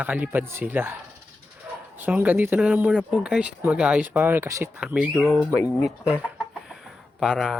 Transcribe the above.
Nakalipad sila. So hanggang dito na lang muna po guys. Mag-aayos pa kasi medyo mainit na. Para